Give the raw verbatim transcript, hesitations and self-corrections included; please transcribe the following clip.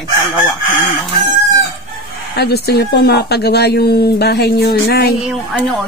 Pagawa ko ng bahay ko. Ah, gusto niyo po mapagawa yung bahay niyo, Nay. Ay, yung ano,